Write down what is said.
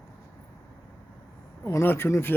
Onuachu'nun fiyatı.